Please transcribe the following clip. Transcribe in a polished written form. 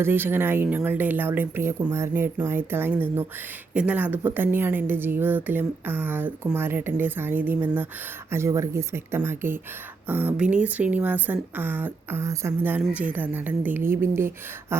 ഉപദേശകനായും ഞങ്ങളുടെ എല്ലാവരുടെയും പ്രിയ കുമാരനേട്ടനുമായി തിളങ്ങി നിന്നു. എന്നാൽ അതുപോലെ തന്നെയാണ് എന്റെ ജീവിതത്തിലും കുമാരേട്ടന്റെ സാന്നിധ്യമെന്ന് അജു വർഗീസ് വ്യക്തമാക്കി. വിനീത് ശ്രീനിവാസൻ സംവിധാനം ചെയ്ത നടൻ ദിലീപിന്റെ.